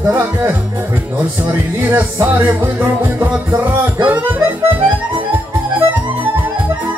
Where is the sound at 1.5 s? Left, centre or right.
Right.